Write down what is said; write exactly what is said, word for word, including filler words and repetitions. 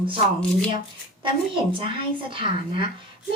ส่องอย่างเดียว แต่ไม่เห็นจะให้สถานะ